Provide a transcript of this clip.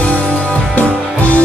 (no speech)